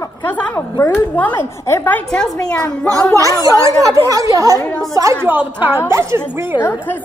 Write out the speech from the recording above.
Because I'm a rude woman. Everybody tells me I'm rude. Why do you always have to have your husband beside you all the time? That's just weird. Because